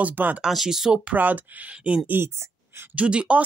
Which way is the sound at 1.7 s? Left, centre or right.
Right.